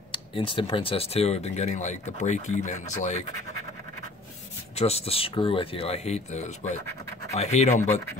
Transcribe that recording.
Instant Princess 2, I've been getting like the break evens, like just to screw with you. I hate those, but I hate them, but